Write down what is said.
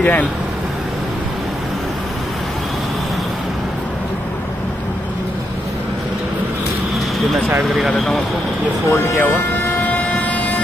Design. ये मैं side कर दिखा देता हूँ आपको, ये फोल्ड किया हुआ।